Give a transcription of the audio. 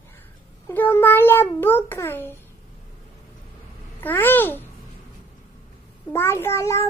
तुम्हारे अब्बू कहाँ है? कहाँ है? बाल।